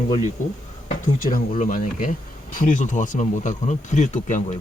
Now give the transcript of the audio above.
걸리고 도둑질한 걸로 만약에 불이웃을 도왔으면 뭐다, 그거는 불이웃 돕게 한 거예요.